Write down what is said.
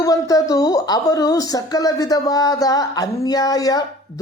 ಅವರು ಸಕಲ ವಿಧವಾದ ಅನ್ಯಾಯ.